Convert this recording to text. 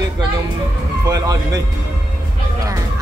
ក៏ខ្ញុំធ្វើឲ្យល្អជាងនេះ។ ចា។